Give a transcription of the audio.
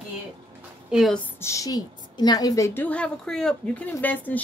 Get is sheets. Now, if they do have a crib, you can invest in